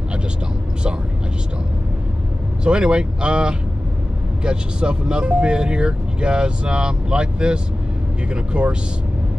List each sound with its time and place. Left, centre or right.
2.6 s speech: right